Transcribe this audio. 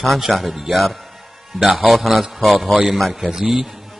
چند شهر دیگر ده‌ها تن از کادرهای مرکزی.